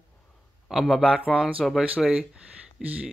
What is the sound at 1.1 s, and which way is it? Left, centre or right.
Speech, centre.